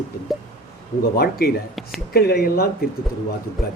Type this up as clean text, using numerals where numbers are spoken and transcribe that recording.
உங்கள் வாழ்க்கையில் சிக்கல்களை எல்லாம் தீர்த்து தருவா துர்கா.